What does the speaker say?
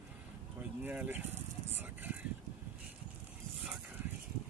Подняли, закрыли, закрыли.